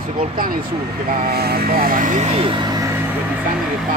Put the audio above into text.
Col cane suo che va un po' avanti e indietro, quindi stanno che fa.